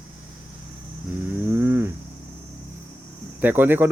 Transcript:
อืม แต่คนที่เขา